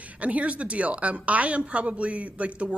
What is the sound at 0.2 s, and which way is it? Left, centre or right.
Speech, right.